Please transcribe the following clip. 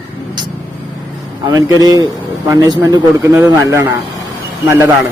അവനക്കൊരു punishment കൊടുക്കുന്നത് നല്ലതാണ്.